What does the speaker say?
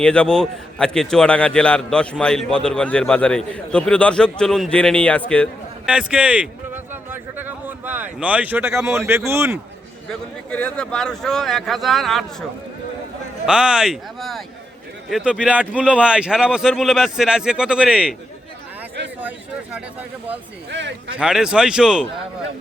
নিয়ে যাব আজকে চুয়াডাঙ্গা জেলার 10 মাইল বদরগঞ্জের বাজারে। তো প্রিয় দর্শক, চলুন জেনে নিই আজকে 900 টাকা মন বেগুন। বেগুন বিক্রি হচ্ছে 1200, 1000, 800। ভাই, এ তো বিরাট মূল্য ভাই, সারা বছর মূল্য বেচছেন, আজকে কত করে? 650।